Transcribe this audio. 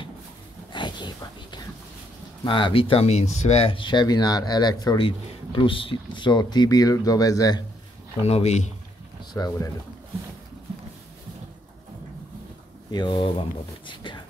Egyéb, babikám. Má vitamin, sve, sevinár, elektrolit, plus co tibil doveze, to nový, sve u redu. Jó van, babucikám.